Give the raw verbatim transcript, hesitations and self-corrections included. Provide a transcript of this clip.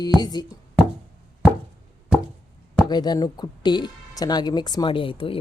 Easy. ಇವಾಗ ಇದನ್ನು ಕುಟ್ಟಿ ಚೆನ್ನಾಗಿ ಮಿಕ್ಸ್ ಮಾಡಿ ಆಯಿತು.